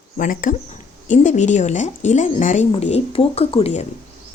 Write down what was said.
வணக்கம். இந்த வீடியோவில் இள நரைமுடியை போக்கக்கூடிய